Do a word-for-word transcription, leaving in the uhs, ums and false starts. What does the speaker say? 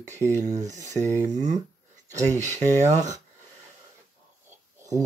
Kilsem, Kricher.